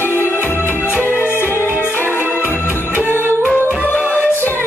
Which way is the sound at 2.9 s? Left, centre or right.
Right.